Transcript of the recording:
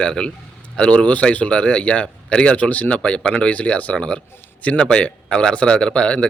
அதில் ஒரு விவசாயி சொல்கிறாரு, ஐயா கரிகால சோழன் சின்ன பையன், 12 வயசுலேயே அரசரானவர், சின்ன பையன். அவர் அரசராக இருக்கிறப்ப இந்த